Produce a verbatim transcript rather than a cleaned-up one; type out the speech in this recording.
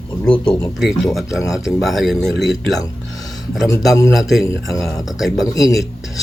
Magluto, magprito at ang ating bahay ay may liit lang. Ramdam natin ang uh, kakaibang init.